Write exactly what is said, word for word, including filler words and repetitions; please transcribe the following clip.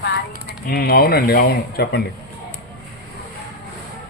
ఉమ్, అవునండి, అవును, చెప్పండి.